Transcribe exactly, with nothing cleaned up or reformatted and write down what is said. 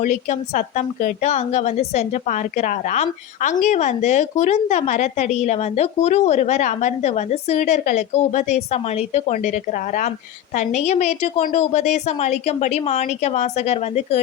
ஒலிக்கும் சத்தம் கேட்டு அங்கே வந்து சென்று பார்க்கிறாராம். அங்கே வந்து குருந்த மரத்தடியில வந்து குரு ஒருவர் அமர்ந்து வந்து சீடர்களுக்கு உபதேசம் அளித்து கொண்டிருக்கிறாராம். தன்னையும் ஏற்றுக்கொண்டு உபதேசம் அளிக்கும்படி மாணிக்க வாசகர் வந்து.